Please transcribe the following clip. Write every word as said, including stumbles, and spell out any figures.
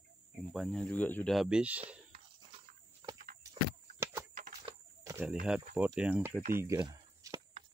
Umpannya juga sudah habis. Kita lihat pot yang ketiga.